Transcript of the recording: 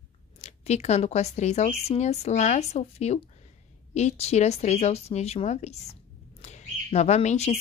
Ficando com as três alcinhas, laça o fio e tira as três alcinhas de uma vez. Novamente, em